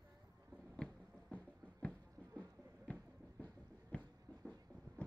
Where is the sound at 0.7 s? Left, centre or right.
Centre.